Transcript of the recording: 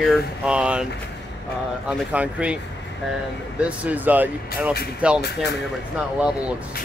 Here on the concrete, and this is, I don't know if you can tell on the camera here, but it's not level. It's